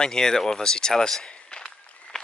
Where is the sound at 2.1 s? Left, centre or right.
Centre.